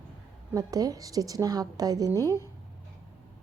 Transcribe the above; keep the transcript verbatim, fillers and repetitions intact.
ಮತ್ತು ಸ್ಟಿಚ್ಚನ್ನ ಹಾಕ್ತಾಯಿದ್ದೀನಿ.